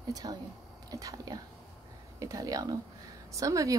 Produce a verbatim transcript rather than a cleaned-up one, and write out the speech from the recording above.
Italian. Italia. Italiano. Some of you